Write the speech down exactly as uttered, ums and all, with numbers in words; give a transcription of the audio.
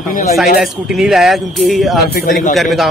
साहिल आज स्कूटी नहीं लाया क्योंकि पता नहीं कोई घर में काम।